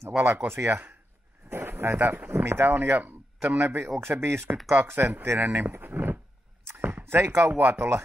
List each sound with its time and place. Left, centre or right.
0.2 s speech: right
2.3 s a man's voice: right
5.2 s speech: right
5.8 s a sound: right
6.8 s chop: right
7.7 s speech: right